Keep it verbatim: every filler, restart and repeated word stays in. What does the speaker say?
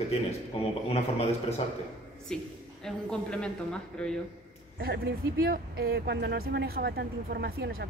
Que tienes, como una forma de expresarte. Sí, es un complemento más, creo yo. Al principio, eh, cuando no se manejaba tanta información, o sea,